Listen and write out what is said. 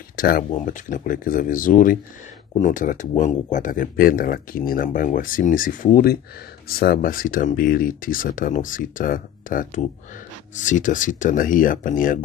Kitabu ambacho kinakuelekeza vizuri. Kuna utaratibu wangu kwa atakayependa, lakini namba yangu ya simu ni 0762956366 na hii hapa ni ya.